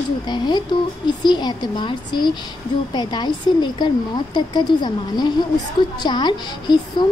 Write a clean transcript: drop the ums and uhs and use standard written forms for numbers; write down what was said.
होता है। तो इसी एतबार से जो पैदाइश से लेकर मौत तक का जो ज़माना है उसको चार हिस्सों।